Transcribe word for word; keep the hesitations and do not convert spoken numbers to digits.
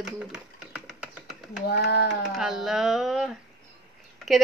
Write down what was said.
دودو. Wow. الله. كده.